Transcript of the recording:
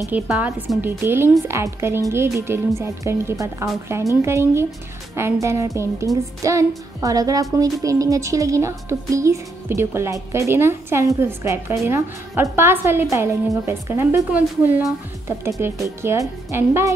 के बाद इसमें डिटेलिंग्स ऐड करेंगे। डिटेलिंग्स ऐड करने के बाद आउटलाइनिंग करेंगे and then our painting is done. और अगर आपको मेरी पेंटिंग अच्छी लगी ना तो प्लीज़ वीडियो को लाइक कर देना, चैनल को सब्सक्राइब कर देना और पास वाले बेल आइकन को प्रेस करना बिल्कुल मत भूलना। तब तक के लिए take care and bye.